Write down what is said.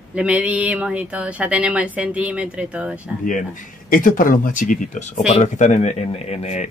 Le medimos y todo, ya tenemos el centímetro y todo ya. Bien. Esto es para los más chiquititos, o para los que están en